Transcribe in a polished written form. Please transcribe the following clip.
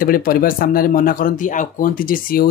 ଯେତେବେଳେ ପରିବାର ସାମ୍ନାରେ ମନା କରନ୍ତି ଆଉ କୁହନ୍ତି ଯେ ସିଏ।